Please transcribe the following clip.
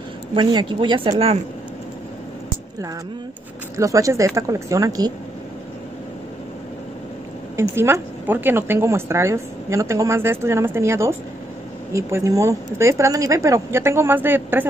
Bueno, y aquí voy a hacer los swatches de esta colección aquí encima, porque no tengo muestrarios. Ya no tengo más de estos, ya nada más tenía dos. Y pues ni modo, estoy esperando en eBay, pero ya tengo más de 3